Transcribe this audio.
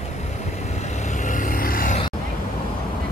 (no speech)